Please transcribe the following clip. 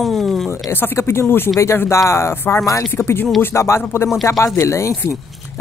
Só fica pedindo loot, em vez de ajudar a farmar, ele fica pedindo loot da base pra poder manter a base dele, né? Enfim.